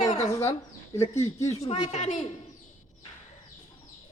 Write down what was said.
ওর কাছে যান, এটা কি কি শুরু করছেন? শয়তানি।